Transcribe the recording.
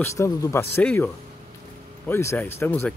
Gostando do passeio? Pois é, estamos aqui.